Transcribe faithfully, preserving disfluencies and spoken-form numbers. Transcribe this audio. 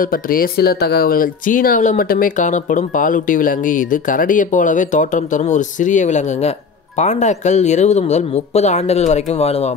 பற்றிய சில தகவல்கள். சீனாவில் மட்டுமே காணப்படும் பாலூட்டி விலங்கு இது. கரடியை போலவே தோற்றம் தரும் ஒரு சிறிய விலங்குங்க. பாண்டாக்கள் இருபது முதல் முப்பது ஆண்டுகள் வரைக்கும் வாழுமாம்.